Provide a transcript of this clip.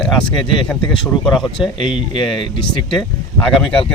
আজকে যে এখান থেকে শুরু করা হচ্ছে এই ডিস্ট্রিক্টে, আগামীকালকে।